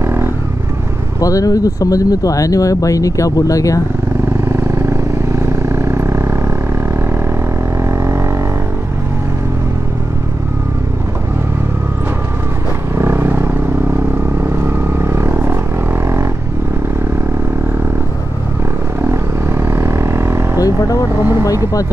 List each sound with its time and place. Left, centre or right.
0.0 s vehicle: right
1.2 s speech: left
4.5 s vehicle: right
8.0 s a sound: right
12.9 s vehicle: right
18.9 s vehicle: right